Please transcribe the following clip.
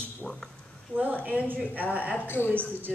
Work? Well, Andrew, ABCO is the